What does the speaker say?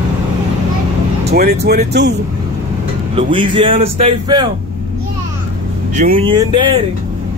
2022 Louisiana State Fair. Yeah. Junior and Daddy.